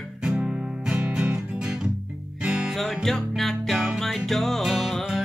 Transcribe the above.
So don't knock down my door.